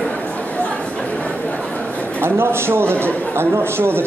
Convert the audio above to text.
I'm not sure that.